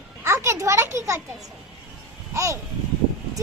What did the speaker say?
আমাকে ধরে কি করতেছে? এই।